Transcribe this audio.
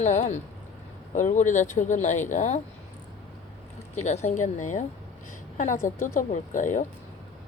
얼굴이 다 적은 아이가 박쥐가 생겼네요. 하나 더 뜯어볼까요?